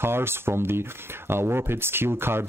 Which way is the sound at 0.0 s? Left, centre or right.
Right.